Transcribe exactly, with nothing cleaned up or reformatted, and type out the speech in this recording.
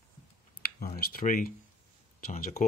Minus three times a quarter.